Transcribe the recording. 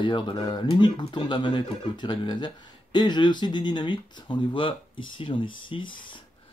De l'unique bouton de la manette, on peut tirer le laser. Et j'ai aussi des dynamites, on les voit ici, j'en ai 6.